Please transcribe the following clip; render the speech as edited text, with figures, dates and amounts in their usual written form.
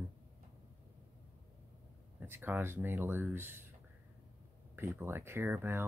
It's caused me to lose people I care about.